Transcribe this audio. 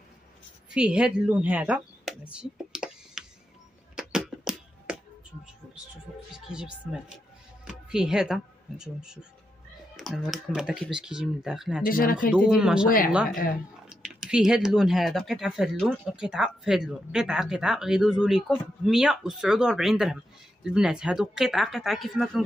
فيه هذا اللون هذا ماشي، شوفوا باش تشوفوا كيفاش كيجي بالسميط. فيه هذا، نشوف نوريكم بعدا كيفاش كيجي من الداخل. déjà مخدوم ما شاء الله. فيه هذا اللون هذا، قطعه في هذا اللون وقطعه في هذا اللون، قطعه قطعه غيدوزوا لكم ب 149 درهم البنات. هادو قطعه قطعه كيف ما.